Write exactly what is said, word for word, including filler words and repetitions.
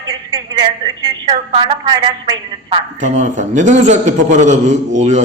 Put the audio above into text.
Giriş bilgilerinizi üçüncü şahıslarla paylaşmayın lütfen. Tamam efendim. Neden özellikle Papara'da bu oluyor?